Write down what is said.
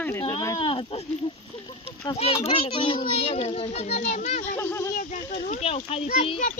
खाली ती.